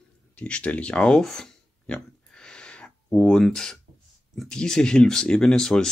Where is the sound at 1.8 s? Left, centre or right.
Centre.